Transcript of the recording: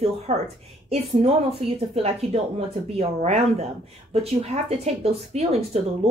Feel hurt. It's normal for you to feel like you don't want to be around them, but you have to take those feelings to the Lord.